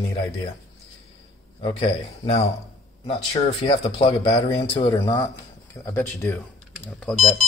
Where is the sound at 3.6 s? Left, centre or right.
Left; by 7.3 s centre.